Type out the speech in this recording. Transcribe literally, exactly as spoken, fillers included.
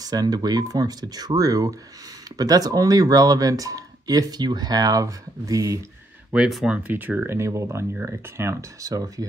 Send waveforms to true, but that's only relevant if you have the waveform feature enabled on your account. So if you